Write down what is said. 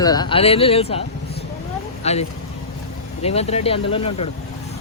అదేంది తెలుసా? అది రేవంత్ రెడ్డి అందులోనే ఉంటాడు.